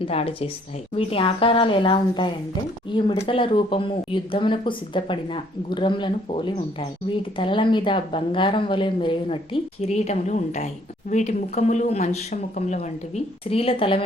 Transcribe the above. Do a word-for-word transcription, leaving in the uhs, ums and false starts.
దాడి చేస్తాయి. వీటి ఆకారాలు ఎలా ఉంటాయంటే, ఈ మిడతల రూపము యుద్ధమునకు సిద్ధపడిన గుర్రములను పోలి ఉంటాయి. వీటి తలల మీద బంగారం వలె మెరయునట్టి కిరీటములు ఉంటాయి. వీటి ముఖములు మనుష్య ముఖముల వంటివి. స్త్రీల తల.